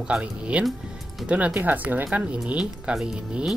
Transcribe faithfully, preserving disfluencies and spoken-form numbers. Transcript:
Kaliin, itu nanti hasilnya kan ini kali ini.